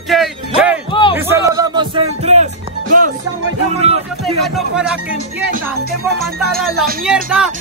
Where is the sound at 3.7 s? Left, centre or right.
Centre.